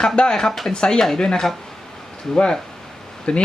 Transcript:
ครับได้ครับเป็นไซส์ใหญ่ด้วยนะครับ ถือว่า ตัวนี้